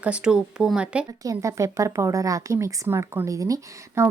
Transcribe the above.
ಅಷ್ಟು ಉಪ್ಪು ಮತ್ತು ಅಕ್ಕಿ ಅಂತ ಪೆಪ್ಪರ್ ಪೌಡರ್ ಹಾಕಿ ಮಿಕ್ಸ್ ಮಾಡ್ಕೊಂಡಿದ್ದೀನಿ. ನಾವು.